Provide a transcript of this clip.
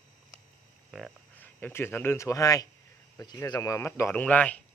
Đấy. Em chuyển sang đơn số 2, đó chính là dòng mắt đỏ Đông Lai.